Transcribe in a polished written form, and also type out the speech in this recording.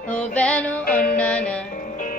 Lovenu Onana.